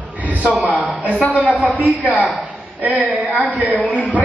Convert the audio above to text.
Insomma, è stata una fatica e anche un'impresa.